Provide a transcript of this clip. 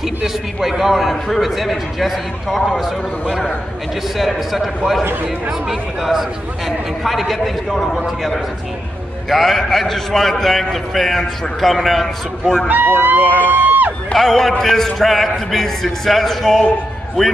Keep this Speedway going and improve its image. And Jesse, you talked to us over the winter and just said it was such a pleasure to be able to speak with us and kind of get things going and work together as a team. Yeah, I just want to thank the fans for coming out and supporting Port Royal. I want this track to be successful. We